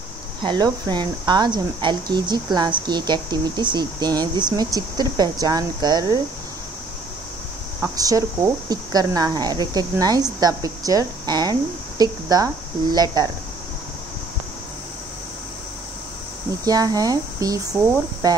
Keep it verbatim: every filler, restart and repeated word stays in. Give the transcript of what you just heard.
Hello friend, आज हम L के जी क्लास की एक एक्टिविटी सीखते हैं जिसमें चित्र पहचान कर अक्षर को टिक करना है। Recognise the picture and tick the letter. ये क्या है? P for.